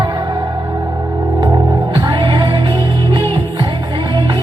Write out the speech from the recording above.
हळदीने सजली.